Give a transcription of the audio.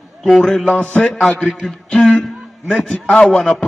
Korelancer agriculture neti awa na.